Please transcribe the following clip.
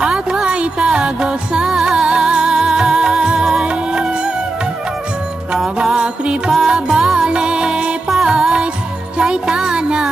Advaita Gosai Tava Kripa Bale Pai Chaitanya.